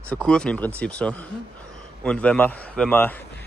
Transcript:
So Kurven im Prinzip so. Und wenn man